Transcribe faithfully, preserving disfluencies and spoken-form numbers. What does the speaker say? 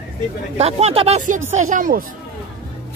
Tá quanto a bacia de feijão, moço?